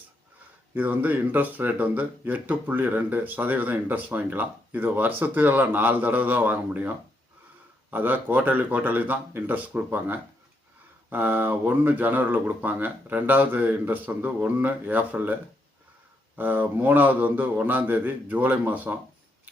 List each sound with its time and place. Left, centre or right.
0.7 s speech: right